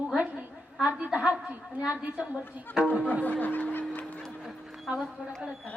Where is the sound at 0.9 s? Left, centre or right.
Right.